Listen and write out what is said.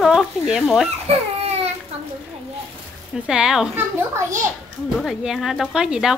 Luôn cái gì em muội? Không đủ thời gian. Làm sao? Không đủ thời gian. Không đủ thời gian hả? Đâu có gì đâu.